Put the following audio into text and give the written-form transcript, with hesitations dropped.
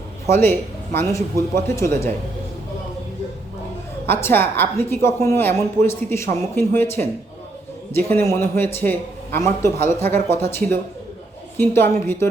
ফলে মানুষ ভুল পথে চলে যায়। আচ্ছা, আপনি কি কখনো এমন পরিস্থিতির সম্মুখীন হয়েছেন যেখানে মনে হয়েছে আমার তো ভালো থাকার কথা ছিল, কিন্তু আমি ভিতরে